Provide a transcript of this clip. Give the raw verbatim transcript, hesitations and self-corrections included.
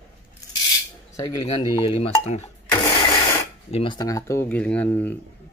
Saya gilingan di lima setengah. Lima setengah itu gilingan.